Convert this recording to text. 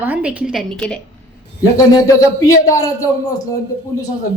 आवाहन देखील त्यांनी केले. एका नेत्याचा पीए दारात जाऊन बसला आणि ते पोलीस असं.